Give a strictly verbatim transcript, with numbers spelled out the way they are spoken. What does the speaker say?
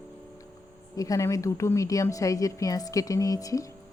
এখানে আমি দুটো মিডিয়াম সাইজের পেঁয়াজ কেটে নিয়েছি।